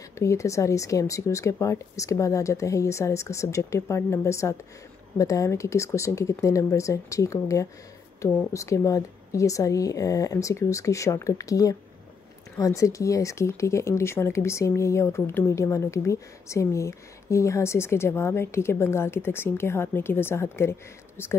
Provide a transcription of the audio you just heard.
तो ये थे सारे इसके MCQs के पार्ट। इसके बाद आ जाता है ये सारा इसका subjective part. Number 7 बताया मैं कि किस क्वेश्चन के कितने नंबर्स हैं, ठीक हो गया। तो उसके बाद ये सारी MCQs की शॉर्टकट की है, आंसर की है इसकी, ठीक है। इंग्लिश वालों की भी सेम यही है और उर्दू मीडियम वालों की भी सेम यही है। ये यहाँ से इसके जवाब है, ठीक है। बंगाल की तकसीम के खात्मे की वजाहत करें, तो इसका।